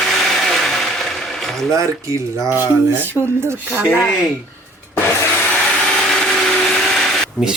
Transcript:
Colour কি লাল, কি সুন্দর কালার। সেই।